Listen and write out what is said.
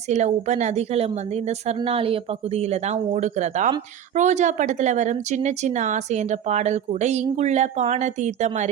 சில உபநதிகளும் வந்து இந்த சரணாலய பகுதியில தான் ஓடுகிறதாம். ரோஜா படத்துல வரும் சின்ன சின்ன ஆசை என்ற பாடல் கூட இங்குள்ள பாணதீர்த்தம்